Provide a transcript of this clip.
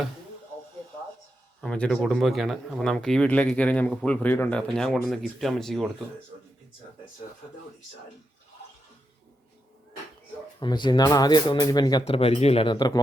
അമ്മച്ചിയുടെ കുടുംബമൊക്കെയാണ്. അപ്പോൾ നമുക്ക് ഈ വീട്ടിലേക്ക് കയറി നമുക്ക് ഫുൾ ഫ്രീഡം ഉണ്ട്. അപ്പോൾ ഞാൻ കൊണ്ടുവന്ന ഗിഫ്റ്റ് അമ്മച്ചിക്ക് കൊടുത്തു. അമ്മച്ചി ഇന്നാണ് ആദ്യമായിട്ട് വന്നു കഴിഞ്ഞപ്പോൾ എനിക്ക് അത്ര പരിചയമില്ലായിരുന്നു, അത്ര.